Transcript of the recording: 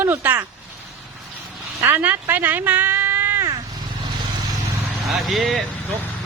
หนูตา ตานัดไปไหนมา อาทิตย์